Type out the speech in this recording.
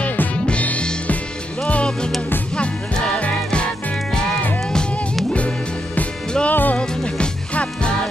Love and happiness. Love and happiness.